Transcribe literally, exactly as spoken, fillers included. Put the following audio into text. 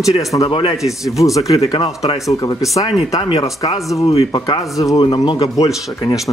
Интересно, добавляйтесь в закрытый канал, вторая ссылка в описании. Там я рассказываю и показываю намного больше, конечно.